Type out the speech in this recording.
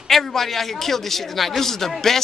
Everybody out here killed this shit tonight. This is the best.